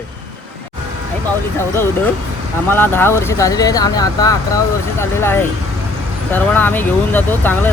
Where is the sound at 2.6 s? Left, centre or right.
Centre.